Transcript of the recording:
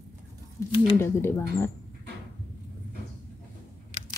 Ini udah gede banget.